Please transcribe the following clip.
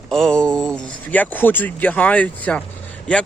Як хочуть вдягаються, як